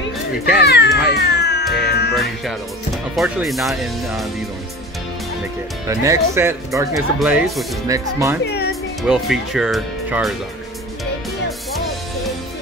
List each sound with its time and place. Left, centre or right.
0.6 s cat: left
3.2 s speech: centre
5.9 s speech: centre
8.5 s music: left
9.0 s speech: centre